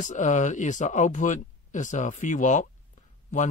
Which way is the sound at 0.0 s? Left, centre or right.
Left.